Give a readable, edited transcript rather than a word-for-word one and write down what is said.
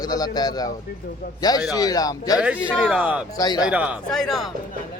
स्वागताला तयार आहोत. जय श्रीराम, जय श्रीराम, साईराम. साईराम.